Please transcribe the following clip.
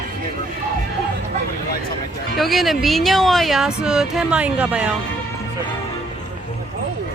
여기는 미녀와 야수 테마인가 봐요.